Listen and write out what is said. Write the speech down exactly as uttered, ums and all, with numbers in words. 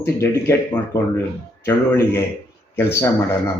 Dedicate ಮಾಡಿಕೊಂಡು ಚಳುವಳಿಗೆ ಕೆಲಸ ಮಾಡೋಣ.